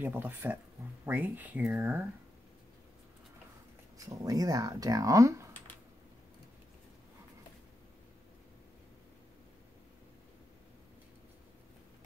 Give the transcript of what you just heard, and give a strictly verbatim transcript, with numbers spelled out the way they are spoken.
Be able to fit right here. So lay that down.